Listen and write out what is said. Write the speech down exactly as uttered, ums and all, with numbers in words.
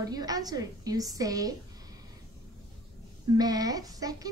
Do you answer it? You say, मैं second.